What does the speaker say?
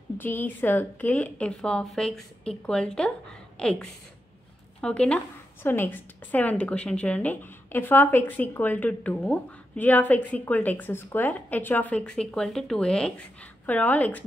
G circle f of x equal to x. ఓకేనా? So next seventh question చూడండి. F of x equal to 2, g of x equal to x square, h of x equal to 2x for all x.